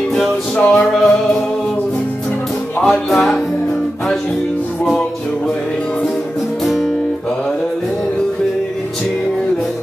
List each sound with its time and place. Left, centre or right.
0.6 s music: centre
0.8 s music: centre
2.8 s music: centre
6.6 s music: centre